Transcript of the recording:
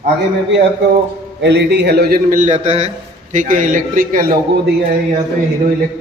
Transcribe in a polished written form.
आगे में भी आपको LED halogen मिल जाता है, ठीक है। इलेक्ट्रिक का लोगो दिया है यहाँ पे, हीरो।